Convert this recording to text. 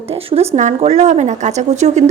শুধু স্নান করলে হবে না, কাচাকুচিও কিন্তু।